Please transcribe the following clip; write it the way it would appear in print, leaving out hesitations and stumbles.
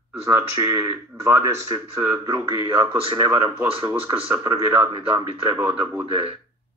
Znači, 22. ako se ne varam, posle Uskrsa, prvi radni dan bi trebao da bude.